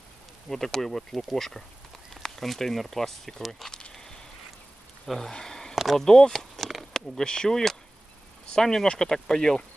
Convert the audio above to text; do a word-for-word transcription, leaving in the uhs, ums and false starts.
Вот такой вот лукошко. Контейнер пластиковый. Плодов. Угощу их. Сам немножко так поел.